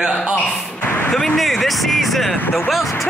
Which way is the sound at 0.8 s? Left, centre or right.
Left.